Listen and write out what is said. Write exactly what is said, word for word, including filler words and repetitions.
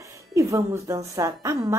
E vamos dançar a